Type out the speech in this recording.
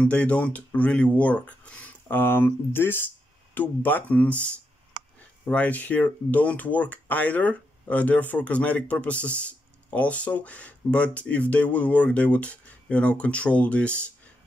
They don't really work. These two buttons right here don't work either. They're for cosmetic purposes also, but if they would work, they would, you know, control this.